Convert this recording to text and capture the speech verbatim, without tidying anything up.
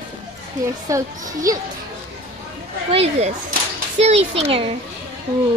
They're so cute. What is this? Silly Singer. Ooh.